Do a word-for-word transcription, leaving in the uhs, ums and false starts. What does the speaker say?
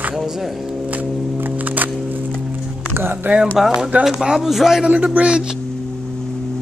The hell is that? Goddamn Bob, Bob was right under the bridge.